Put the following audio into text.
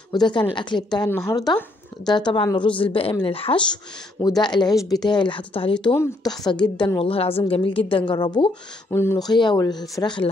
وده كان الأكل بتاعي النهارده. ده طبعا الرز الباقي من الحشو، وده العيش بتاعي اللي حطيت عليه توم، تحفة جدا والله العظيم، جميل جدا، جربوه. والملوخيه والفراخ اللي.